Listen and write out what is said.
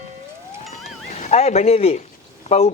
અરે બનેવી.